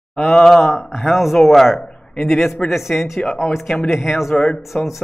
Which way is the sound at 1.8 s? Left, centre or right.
Centre.